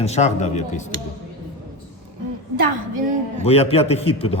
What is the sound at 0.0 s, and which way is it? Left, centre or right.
Speech, centre.